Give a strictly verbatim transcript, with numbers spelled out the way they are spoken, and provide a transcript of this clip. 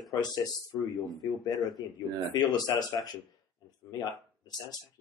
Process through, you'll feel better at the end. You'll Yeah. feel the satisfaction. And for me, I, the satisfaction.